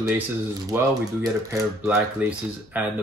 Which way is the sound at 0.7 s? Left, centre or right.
Centre.